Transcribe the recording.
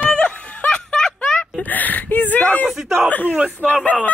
Izvini. Kako si tamo pljunuo, jesi normalan?